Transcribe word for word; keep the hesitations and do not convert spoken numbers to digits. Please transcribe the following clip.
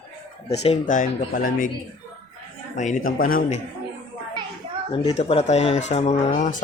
At the same time, kapalamig. Mainit ang panahon eh. Nandito pala tayo ngayon sa mga.